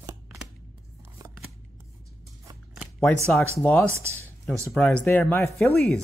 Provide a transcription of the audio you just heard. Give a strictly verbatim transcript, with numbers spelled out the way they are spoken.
White Sox lost. No surprise there. My Phillies.